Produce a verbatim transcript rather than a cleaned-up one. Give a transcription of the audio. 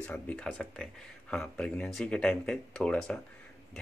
साथ भी खा सकते हैं। हाँ, प्रेगनेंसी के टाइम पे थोड़ा सा।